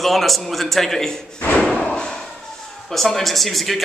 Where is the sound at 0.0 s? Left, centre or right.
Centre.